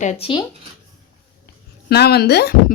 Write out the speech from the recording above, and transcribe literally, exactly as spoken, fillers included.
நான் வந்து.